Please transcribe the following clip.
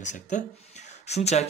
Kelsakda, shunchaki.